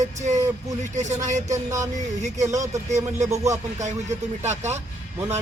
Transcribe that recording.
चे police station आहे, त्यांना आम्ही हे केलं तर ते म्हणले बघू आपण काय होईल ते, तुम्ही टाका म्हणून.